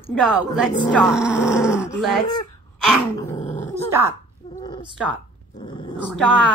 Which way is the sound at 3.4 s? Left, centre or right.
Left.